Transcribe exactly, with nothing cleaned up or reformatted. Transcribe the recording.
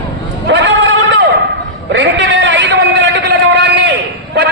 పదవ రౌండ్ రెండు వేల ఐదు వందల అడుగుల దూరాన్ని.